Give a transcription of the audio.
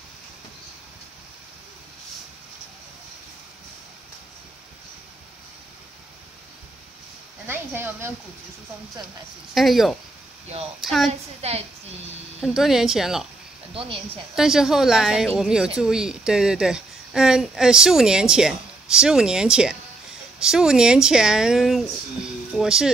奶奶以前有没有骨质疏松症还是？哎，有。有。他是在几？很多年前了。很多年前了。但是后来我们有注意，对对对，15年前，15年前，15年前，我是。